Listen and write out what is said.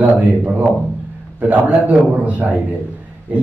Perdón, pero hablando de Buenos Aires, el